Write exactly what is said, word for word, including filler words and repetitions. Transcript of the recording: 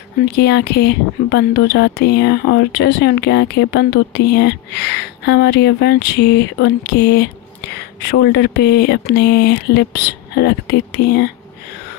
उनकी आंखें बंद हो जाती हैं और जैसे उनकी आंखें बंद होती हैं, हमारी अवंशी उनके शोल्डर पे अपने लिप्स रख देती हैं।